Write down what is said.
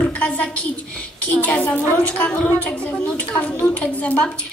Murka za Kicia za Mruczka, Mruczek za wnuczka, wnuczek za babcię.